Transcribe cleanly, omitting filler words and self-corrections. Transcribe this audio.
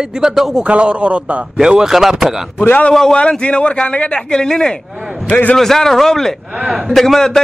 Dibadda ugu kala ororodaa. Dee way qadhaab tagaan. Waryaada waa waalantiina warkaa naga dhex gelinine. Ra'iisul Wasaare Rooble degmada.